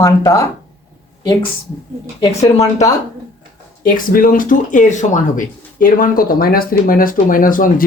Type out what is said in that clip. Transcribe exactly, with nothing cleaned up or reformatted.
মানটা x x এর মানটা x belongs to এর সমান হবে। এর মান কত? Minus three, minus two, minus one.